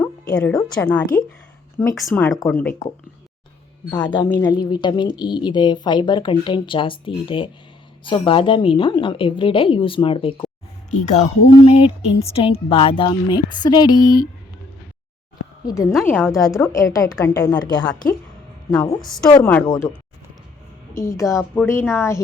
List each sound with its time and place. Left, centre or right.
0.0 s music: centre
0.8 s a woman's voice: centre
3.9 s a woman's voice: left
4.3 s a woman's voice: centre
15.6 s a woman's voice: centre
15.9 s a woman's voice: centre
19.0 s a woman's voice: centre
20.9 s a woman's voice: centre